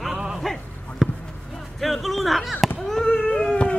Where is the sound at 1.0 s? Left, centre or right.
Centre.